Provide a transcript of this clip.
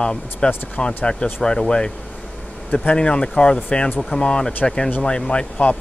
It's best to contact us right away. Depending on the car, the fans will come on, a check engine light might pop